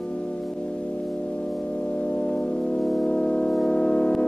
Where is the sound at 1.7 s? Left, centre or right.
Left.